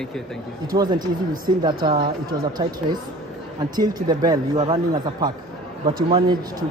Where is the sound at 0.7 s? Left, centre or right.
Centre.